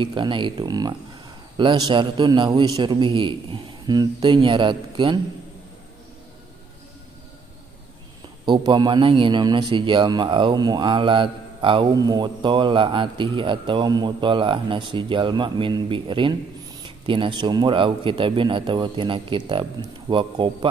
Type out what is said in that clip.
Kana itu ma. La syartu nahwi syurbihi henteu nyaratkeun upamana nginumna si jalma au mu'alat au mutolaatihi atawa mutolaahna si jalma min bi'rin tina sumur au kitabin atawa tina kitab. Waqofa.